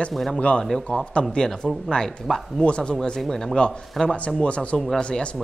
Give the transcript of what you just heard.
S10 5G. Nếu có tầm tiền ở phân khúc này thì các bạn mua Samsung Galaxy S10 5G, hay các bạn sẽ mua Samsung Galaxy S10.